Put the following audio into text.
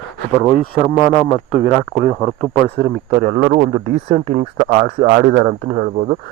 ಸ್ವಲ್ಪ ರೋಹಿತ್ ಶರ್ಮಾನ ಮತ್ತು ವಿರಾಟ್ ಕೊಹ್ಲಿ ಹೊರತುಪಡಿಸಿದ್ರೆ ಮಿಕ್ಕವ್ರು ಎಲ್ಲರೂ ಒಂದು ಡೀಸೆಂಟ್ ಇನ್ನಿಂಗ್ಸ್ನ ಆಡಿದ್ದಾರೆ ಅಂತಲೇ ಹೇಳ್ಬೋದು.